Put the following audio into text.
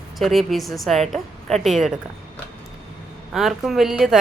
ചെറിയ പീസസായിട്ട് കട്ട് ചെയ്തെടുക്കാം. ആർക്കും വലിയ